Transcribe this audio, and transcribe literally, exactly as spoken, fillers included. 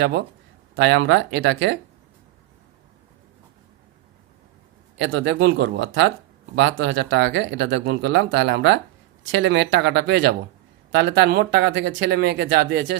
যাব, তাই আমরা এটাকে এত দিয়ে গুণ করব, অর্থাৎ বাহাত্তর হাজার টাকাকে এটা দিয়ে গুণ করলাম, তাহলে আমরা ছেলে মেয়ের টাকাটা পেয়ে যাব। তাহলে তার মোট টাকা থেকে ছেলে মেয়েকে যা দিয়েছে।